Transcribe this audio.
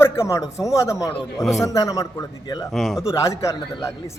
ಸಂಪರ್ಕ ಮಾಡೋದು, ಸಂವಾದ ಮಾಡೋದು, ಅನುಸಂಧಾನ ಮಾಡ್ಕೊಳ್ಳೋದಿದೆಯಲ್ಲ, ಅದು ರಾಜಕಾರಣದಲ್ಲಾಗಲಿ.